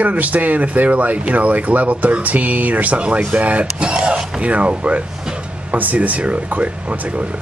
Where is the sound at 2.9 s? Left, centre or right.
Right.